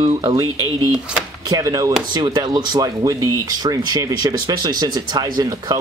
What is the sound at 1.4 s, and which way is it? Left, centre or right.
Speech, right.